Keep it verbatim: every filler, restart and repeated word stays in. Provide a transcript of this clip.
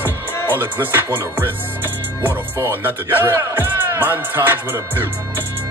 All the glitz up on the wrist. Waterfall, not the drip. Montage with a boot.